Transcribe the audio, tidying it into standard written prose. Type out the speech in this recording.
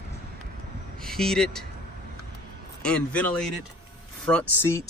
Heated and ventilated front seats.